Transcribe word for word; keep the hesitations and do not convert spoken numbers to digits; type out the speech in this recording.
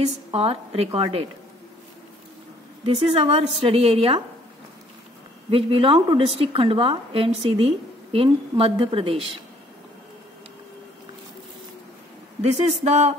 Are recorded. This is our study area which belong to district Khandwa and Sidhi in Madhya Pradesh. This is the